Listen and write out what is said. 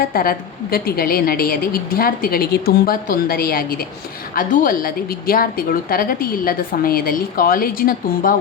ತರಗತಿಗಳೇ ನಡೆಯದೆ ವಿದ್ಯಾರ್ಥಿಗಳಿಗೆ ತುಂಬ ತೊಂದರೆಯಾಗಿದೆ. ಅದೂ ಅಲ್ಲದೆ ವಿದ್ಯಾರ್ಥಿಗಳು ತರಗತಿ ಇಲ್ಲದ ಸಮಯದಲ್ಲಿ ಕಾಲೇಜಿನ ತುಂಬ.